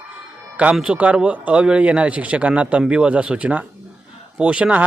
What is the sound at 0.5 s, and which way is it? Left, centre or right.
A man's voice, centre.